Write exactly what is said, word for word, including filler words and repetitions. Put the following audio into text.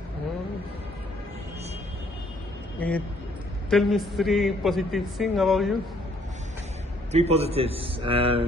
Mm. Eh, tell me three positive things about you. Three positives. Um,